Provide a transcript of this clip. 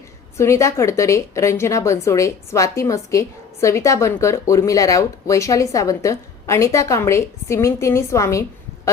Sunita Khadtare, Ranjana Bansode, Swati Maske, Savita Bankar, Urmila Raut, Vaishali Sawant, Anita Kamble, Simantini Swami.